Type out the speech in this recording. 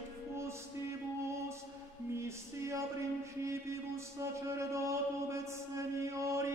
Fustibus, misi a principibus sacerdotum et senioribus.